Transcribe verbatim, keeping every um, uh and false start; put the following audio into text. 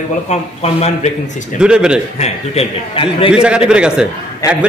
বলে combined braking system. দুটোই break. হ্যাঁ, দুটোই ব্রেক। দুই চাকাতেই ব্রেক আছে। এক।